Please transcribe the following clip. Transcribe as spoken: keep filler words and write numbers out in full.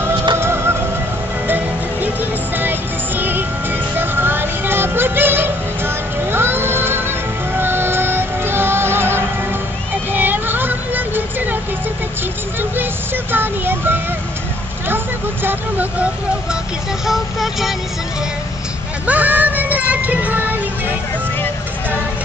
But the beauteous sight to see is the holly that would be on your own front door. A pair of hobnail boots and a piece of the cheeks is the wish of Bonnie and Ben. Toss up top and we'll go for a walk is the hope of Janice and Jen. And Mom and Dad can hardly wait for school to start.